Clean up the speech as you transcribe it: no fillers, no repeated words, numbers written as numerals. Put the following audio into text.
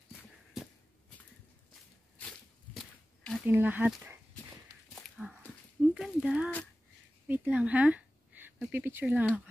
Atin lahat. Oh, ang ganda. Wait lang ha. Magpipicture lang ako.